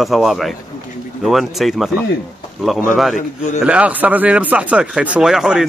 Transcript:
43. D wa netta aytmatneɣ. اللهم بارك. الأخ صافي زين بصحتك. Xayt ṣwa ya ḥuri.